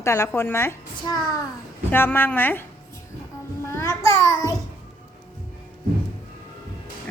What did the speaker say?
แต่ละคนไหม ชอบ ชอบมากไหม ชอบมากเลย